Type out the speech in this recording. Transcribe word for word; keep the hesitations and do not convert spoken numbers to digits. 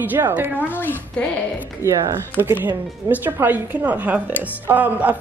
Joe. They're normally thick. Yeah. Look at him. Mister Pie, you cannot have this. Um, a